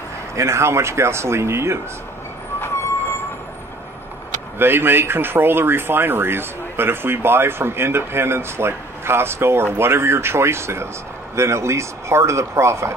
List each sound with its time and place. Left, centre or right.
0.4 s speech: right
4.6 s a man's voice: right